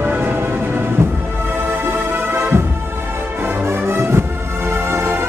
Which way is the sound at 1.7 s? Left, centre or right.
Right.